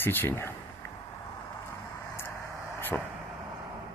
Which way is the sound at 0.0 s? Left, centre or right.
Centre.